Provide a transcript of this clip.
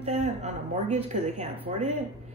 That on a mortgage because they can't afford it.